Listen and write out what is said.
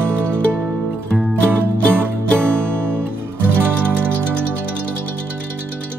(no speech)